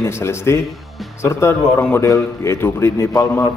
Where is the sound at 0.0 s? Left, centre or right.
Left.